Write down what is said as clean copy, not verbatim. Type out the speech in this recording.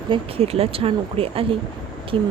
आपल्या खीरला छान उकळी आली की.